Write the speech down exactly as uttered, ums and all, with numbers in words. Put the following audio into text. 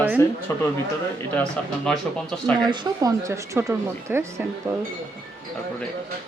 আছে ছোটর ভিতরে, এটা আছে আপনার নয়শো পঞ্চাশ টাকা। নয়শো পঞ্চাশ, ছোটোর মধ্যে সিম্পল। তারপরে।